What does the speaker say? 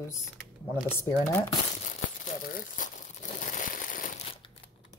One of the Spirinett scrubbers.